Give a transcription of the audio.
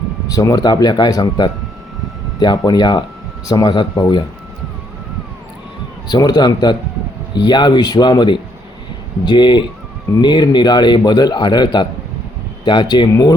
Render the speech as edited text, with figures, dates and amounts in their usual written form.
समर्थ आपल्या काय सांगतात ते आपण या समासात पाहूया. समर्थ सांगतात, या विश्वामध्ये जे निरनिराळे बदल आढळतात त्याचे मूळ.